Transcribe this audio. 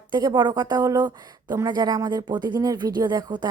থেকে বড় কথা হলো, তোমরা যারা আমাদের প্রতিদিনের ভিডিও দেখো।